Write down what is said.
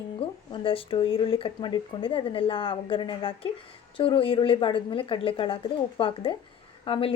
ಹಿಂಗು, ಒಂದಷ್ಟು ಈರುಳ್ಳಿ ಕಟ್ ಮಾಡಿ ಇಟ್ಕೊಂಡಿದ್ದೆ, ಅದನ್ನೆಲ್ಲ ಒಗ್ಗರಣೆಗೆ ಹಾಕಿ ಚೂರು ಈರುಳ್ಳಿ ಬಾಡಿದ್ಮೇಲೆ ಕಡಲೆಕಾಳು ಹಾಕಿದೆ, ಉಪ್ಪು ಹಾಕಿದೆ. ಆಮೇಲೆ.